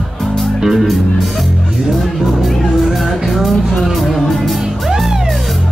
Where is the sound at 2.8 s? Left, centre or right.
Centre.